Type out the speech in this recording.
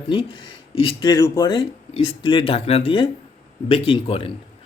আপনি স্টিলের উপরে স্টিলের ঢাকনা দিয়ে বেকিং করেন।